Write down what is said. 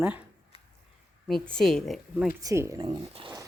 Mix ചെയ്യണം ഇങ്ങനെ.